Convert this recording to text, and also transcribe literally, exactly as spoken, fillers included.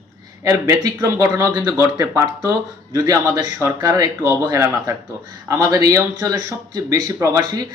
এর ব্যতিক্রম ঘটনাও কিন্তু ঘটতে পারত যদি আমাদের সরকারের একটু অবহেলা না থাকতো। আমাদের এই অঞ্চলে সবচেয়ে বেশি প্রবাসী।